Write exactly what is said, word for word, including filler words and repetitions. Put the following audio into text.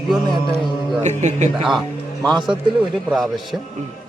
നേട്ടം എനിക്ക് അറിയില്ല. പിന്നെ ആ മാസത്തിൽ ഒരു പ്രാവശ്യം.